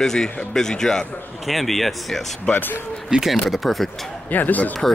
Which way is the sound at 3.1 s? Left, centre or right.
Right.